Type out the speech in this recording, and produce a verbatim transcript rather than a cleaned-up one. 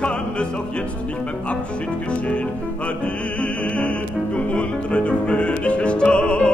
Kann es auch jetzt nicht beim Abschied geschehen. Ade, du muntere, du fröhliche Stadt.